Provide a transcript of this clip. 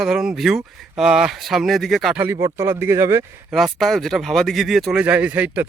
অসাধারণ ভিউ। সামনের দিকে কাঠালি বটতলার দিকে যাবে রাস্তা, যেটা ভাবাদিঘি দিয়ে চলে যায় এই সাইডটাতে।